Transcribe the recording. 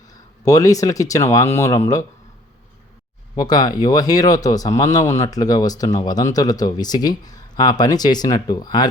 పోలీసులకిచ్చిన వాంగ్మూలంలో ఒక యువ హీరోతో సంబంధం ఉన్నట్లుగా వస్తున్న వదంతులతో విసిగి ఆ పని చేసినట్టు.